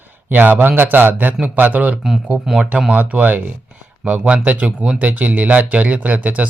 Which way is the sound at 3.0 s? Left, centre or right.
Right.